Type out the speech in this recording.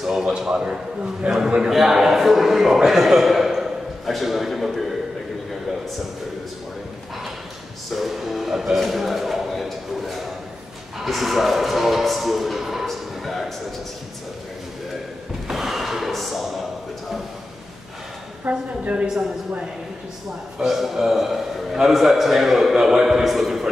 So much hotter. And when you're Yeah, I feel the heat already. Actually, when I came up here, I came here about 7:30 this morning. So cool. I bet. Just that all night to cool down. This is it's all steel reinforced in the back, so it just heats up during the day. It's like a sauna up the top. President Doty's on his way. He just left. But how does that tangle, that white piece look in front?